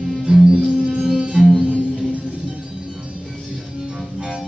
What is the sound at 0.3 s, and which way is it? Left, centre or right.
Music, right.